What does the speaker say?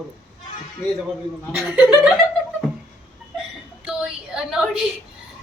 So ನೋಡಿ.